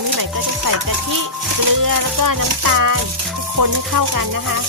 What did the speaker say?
นี่ใหม่ก็จะใส่กะทิเกลือแล้วก็น้ำตาลคนให้เข้ากันนะคะ